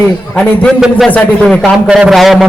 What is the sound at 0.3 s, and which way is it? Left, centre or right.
Speech, centre.